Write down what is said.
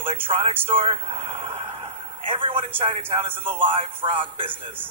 Electronics store. Everyone in Chinatown is in the live frog business.